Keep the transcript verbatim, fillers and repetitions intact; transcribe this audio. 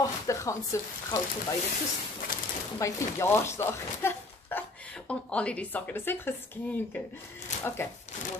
Ag, dit gaan so gou verby. Dit is soos my verjaarsdag. Om al hierdie sakke. Dis net geskenke. OK, kom ons.